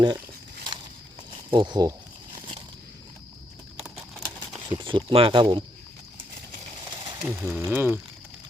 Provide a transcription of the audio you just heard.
นะ โอ้โห สุดๆมากครับผม อือหือ